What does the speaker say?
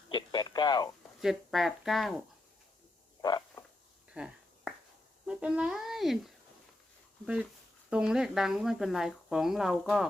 789 789 ครับ ค่ะ ไม่เป็นไร ไปตรงเลขดังก็ไม่เป็นไรของเราก็